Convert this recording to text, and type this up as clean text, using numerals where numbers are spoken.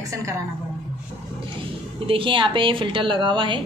कराना पड़ा। ये देखिए यहाँ पे फ़िल्टर लगा हुआ है।